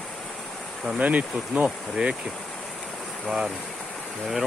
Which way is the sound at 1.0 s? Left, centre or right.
Right.